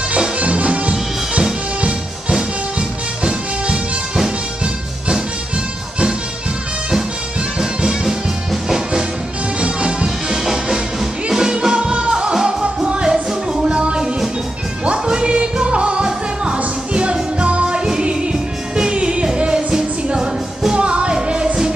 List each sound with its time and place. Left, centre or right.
0.4 s music: right
7.8 s music: centre
9.6 s music: right
10.3 s music: centre